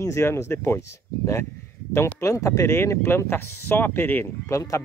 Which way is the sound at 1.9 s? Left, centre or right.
Left.